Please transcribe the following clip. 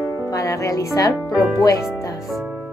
Para realizar propuestas.